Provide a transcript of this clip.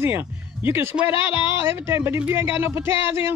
You can sweat out all everything, but if you ain't got no potassium,